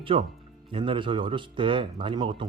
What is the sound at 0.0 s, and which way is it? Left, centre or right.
Speech, right.